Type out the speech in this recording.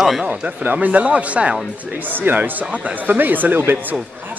Oh no, definitely. I mean, the live sound, it's, you know, it's, I don't know, for me, it's a little bit sort of